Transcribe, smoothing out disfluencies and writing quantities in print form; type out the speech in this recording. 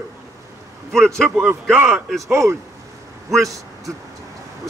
For the temple of God is holy, which